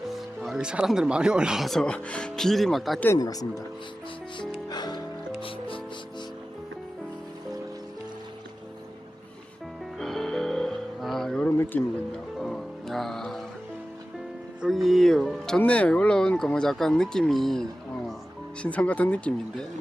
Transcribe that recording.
아, 여기 사람들 많이 올라와서 길이 막 닦여 있는 것 같습니다. 아, 요런 느낌이군요. 야, 여기 좋네요. 올라오니까 뭐 약간 느낌이 신선 같은 느낌인데.